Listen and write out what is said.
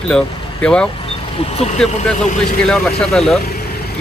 तेव्हा उत्सुकतेपोटी चौकशी केल्यावर लक्षात आलं.